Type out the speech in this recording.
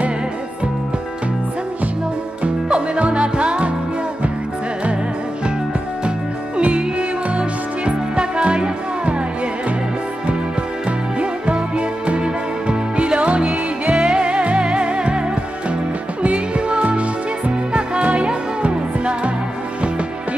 Zamyślona, pomylona tak jak chcesz. Miłość jest taka, jaka jest. Wie o tobie tyle, ile o niej wiesz. Miłość jest taka, jaką znasz.